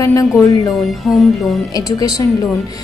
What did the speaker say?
Gold loan, home loan, education loan.